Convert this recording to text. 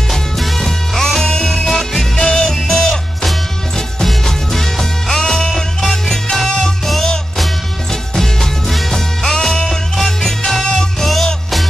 Don't want me no more. Don't want me no more. Don't want me no more.